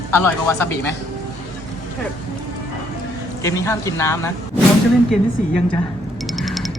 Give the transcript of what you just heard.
อร่อยกว่าวาซาบิไหม เกมนี้ห้ามกินน้ำนะเราจะเล่นเกมที่สี่ยังจ๊ะ?